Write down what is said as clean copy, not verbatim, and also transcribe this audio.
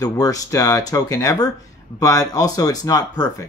The worst token ever, but also it's not perfect.